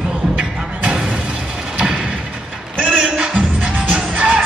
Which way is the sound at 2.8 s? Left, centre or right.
Right.